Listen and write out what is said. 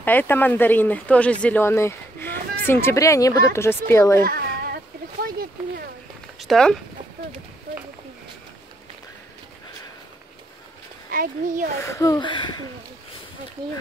А это мандарины, тоже зеленые. В сентябре они будут уже спелые. Приходит мелочь. Что? Оттуда приходит мелочь. От нее это приходит мелочь. От нее.